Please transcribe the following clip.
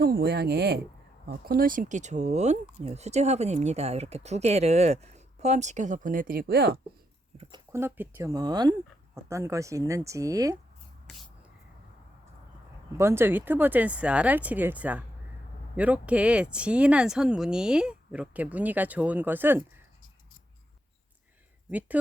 모양의 코노 심기 좋은 수제 화분입니다. 이렇게 두 개를 포함시켜서 보내드리고요. 이렇게 코노피튬은 어떤 것이 있는지 먼저 위트버젠스 RR714 이렇게 진한 선 무늬, 이렇게 무늬가 좋은 것은 위트.